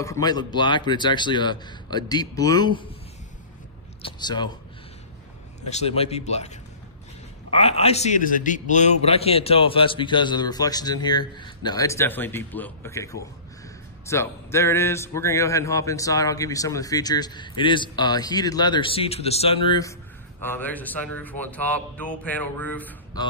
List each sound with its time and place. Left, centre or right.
0.0 s speech: centre
4.0 s speech: centre
5.6 s speech: centre